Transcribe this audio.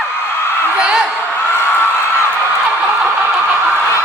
คุณเจ